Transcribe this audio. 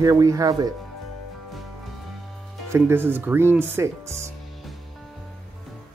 Here we have it. I think this is green 6.